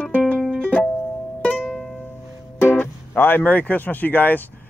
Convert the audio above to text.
All right, Merry Christmas, you guys.